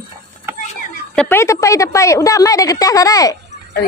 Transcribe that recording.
Tepi tepi tepi. Udah mai dah getah tadi.